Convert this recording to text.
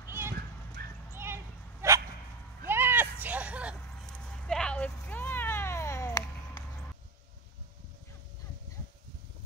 And jump. Yes, jump. That was good.